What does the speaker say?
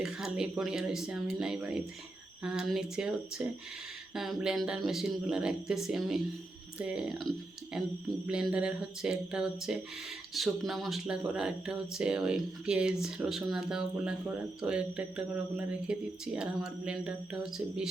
খালি পড়িয়া রয়েছে, আমি নাই বাড়িতে। আর নিচে হচ্ছে ব্লেন্ডার মেশিনগুলো রাখতেছি আমি। তো ব্লেন্ডারের হচ্ছে একটা হচ্ছে শুকনা মশলা করা, একটা হচ্ছে ওই পেঁয়াজ রসুন আদা ওগুলা করা। তো একটা একটা করে ওগুলা রেখে দিচ্ছি। আর আমার ব্লেন্ডারটা হচ্ছে।